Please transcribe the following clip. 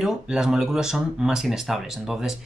Las moléculas son más inestables, entonces